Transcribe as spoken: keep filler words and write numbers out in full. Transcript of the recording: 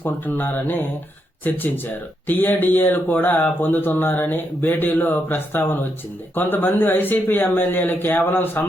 తీసుకుంటున్నారని చర్చించారు. టీఏడీఏలు కూడా పొందుతున్నారని భేటీలో ప్రస్తావన వచ్చింది. కొంతమంది వైసీపీ ఎమ్మెల్యేలు కేవలం.